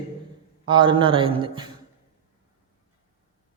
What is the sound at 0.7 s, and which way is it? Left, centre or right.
Speech, centre.